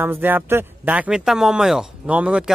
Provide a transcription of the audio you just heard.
Deyapti. Dokumentda muammo yo'q. Nomiga.